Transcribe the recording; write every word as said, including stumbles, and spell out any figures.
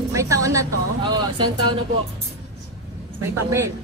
May taon na to? Oo, isang taon na po. May papel.